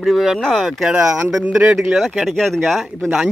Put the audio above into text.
எப்படி வேணும்னா அந்த இந்த ரேட்டுக்குலாம் கிடைக்காதுங்க. இப்போ இந்த 5